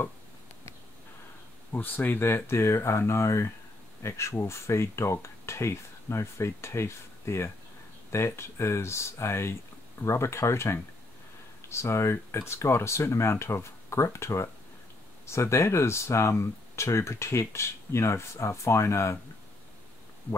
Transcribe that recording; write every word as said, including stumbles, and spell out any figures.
We'll see that there are no actual feed dog teeth, no feed teeth there. That is a rubber coating, so it's got a certain amount of grip to it. So that is um, to protect, you know, uh, finer